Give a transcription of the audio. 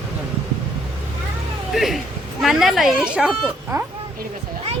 నంద్యాలలో ఇది షాపు.